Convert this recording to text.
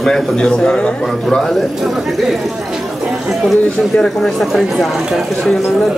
Permetta di erogare l'acqua naturale. Sono curioso di sentire come sta frizzante, anche se io non la.